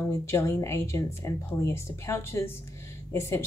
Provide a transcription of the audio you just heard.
With gelling agents and polyester pouches, essential.